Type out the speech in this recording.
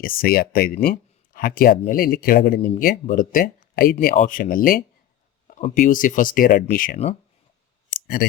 SI ಹಾಕ್ತಾಯಿದ್ದೀನಿ. ಹಾಕಿ ಆದಮೇಲೆ ಇಲ್ಲಿ ಕೆಳಗಡೆ ನಿಮಗೆ ಬರುತ್ತೆ ಐದನೇ ಆಪ್ಷನಲ್ಲಿ PUC first year admission.